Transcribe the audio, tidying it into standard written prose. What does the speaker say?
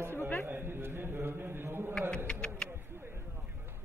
S'il vous plaît. A été deuxième de l'Omnium des Journaux à.